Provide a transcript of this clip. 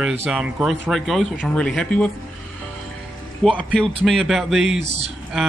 As growth rate goes, which I'm really happy with. What appealed to me about these